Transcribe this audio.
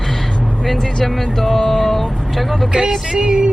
Więc idziemy do czego? Do KFC?